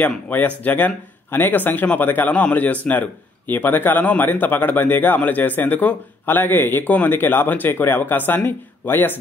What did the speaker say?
YS Jagan అనేక సంక్షేమ పథకాలను అమలు చేస్తున్నారు. ఈ పథకాలను మరింత పకడ్బందీగా అమలు చేసేందుకు, అలాగే ఎక్కువ మందికి లాభం చేకూరే అవకాశాన్ని వైఎస్.